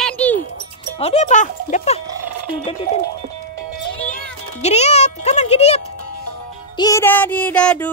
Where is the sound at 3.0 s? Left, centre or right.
Right.